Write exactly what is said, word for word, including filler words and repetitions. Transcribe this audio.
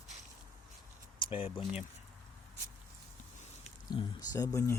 Ебоні. З Ебоні.